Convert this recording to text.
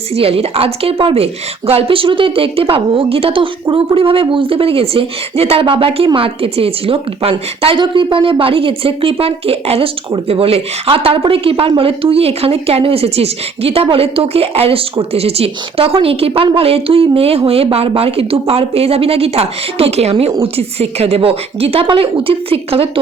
সিরিয়ালের আজকের পর্বে গল্পের শুরুতে দেখতে পাবো গীতা তো পুরোপুরিভাবে বুঝতে পেরে গেছে যে তার বাবাকে মারতে চেয়েছিল কৃপান, তাই তো কৃপানের বাড়ি গেছে কৃপানকে অ্যারেস্ট করবে বলে। আর তারপরে কৃপান বলে, তুই এখানে কেন এসেছিস? গীতা বলে, তোকে অ্যারেস্ট করতে এসেছি। তখনই কৃপান বলে, তুই মেয়ে হয়ে বারবার কিন্তু পার পেয়ে যাবি না গীতা, তোকে আমি উচিত শিক্ষা দেব। গীতা বলে, উচিত শিক্ষা তো।